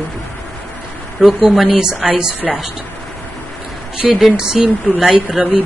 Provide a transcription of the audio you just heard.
Rukumani's eyes flashed. She didn't seem to like Ravi